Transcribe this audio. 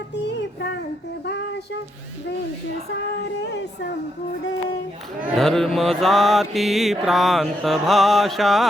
जाती प्रांत भाषा द्वेष सारे संपू दे. धर्म जाती प्रांत भाषा.